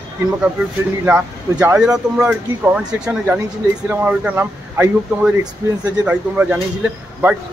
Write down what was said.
কিংবা কাপল ফ্রেন্ডলি না। তো যারা যারা তোমরা আর কি কমেন্ট সেকশানে জানিয়েছিলে এই সিনেমা হলটার নাম, I hope তোমাদের এক্সপিরিয়েন্স আছে তাই তোমরা জানিয়েছিলে। বাট